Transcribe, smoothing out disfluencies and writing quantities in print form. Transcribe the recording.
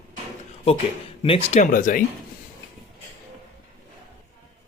ওকে, নেক্সটে আমরা যাই।